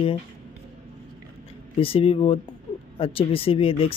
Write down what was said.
PCB बहुत अच्छी PCB है, देख।